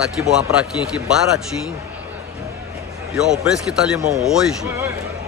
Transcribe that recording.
Aqui, uma plaquinha aqui baratinho. E ó, o preço que tá limão hoje.